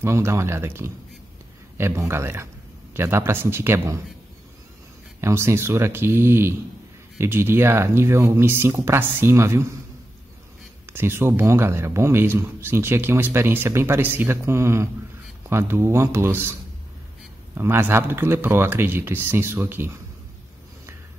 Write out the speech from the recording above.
Vamos dar uma olhada aqui. É bom, galera. Já dá pra sentir que é bom. É um sensor aqui, eu diria nível Mi 5 pra cima, viu? Sensor bom, galera, bom mesmo. Senti aqui uma experiência bem parecida com a do OnePlus. Mais rápido que o Le Pro, acredito, esse sensor aqui.